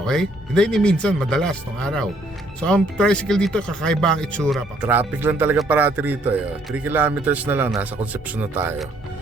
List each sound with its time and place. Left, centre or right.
0.0 s speech: centre